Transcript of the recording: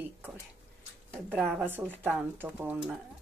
Piccoli. È brava soltanto con